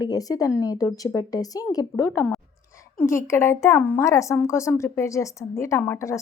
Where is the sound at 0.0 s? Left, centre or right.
Left.